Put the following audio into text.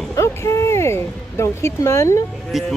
Ok. Donc Hitman.